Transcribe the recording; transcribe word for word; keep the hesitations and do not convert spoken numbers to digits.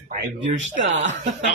Five years na.